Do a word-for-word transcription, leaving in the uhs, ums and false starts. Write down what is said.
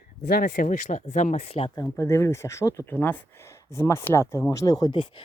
Зараз я вийшла за маслятами. Подивлюся, що тут у нас з маслятами. Можливо, хоч десь.